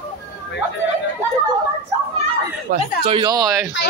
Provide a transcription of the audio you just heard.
喂，醉咗我哋。